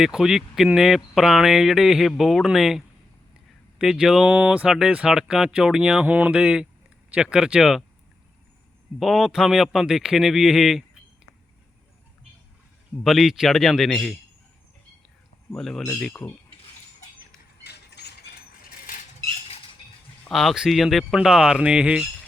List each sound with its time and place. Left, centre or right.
0.0 s speech: centre
6.1 s speech: right; by 7.9 s centre
9.0 s speech: centre
13.0 s speech: centre
15.5 s speech: centre
20.3 s speech: centre